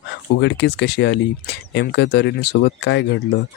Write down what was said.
उघडकीस कशी आली? नेमकं तरुणीसोबत काय घडलं?